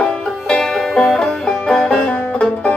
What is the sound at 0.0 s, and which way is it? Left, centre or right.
Music, centre.